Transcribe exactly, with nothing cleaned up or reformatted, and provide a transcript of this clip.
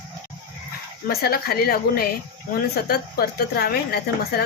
मसाला खाली लागू नये म्हणून सतत परतत राहावे, नाहीतर मसाला.